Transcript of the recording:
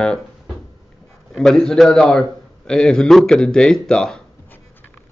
But so there are, if you look at the data,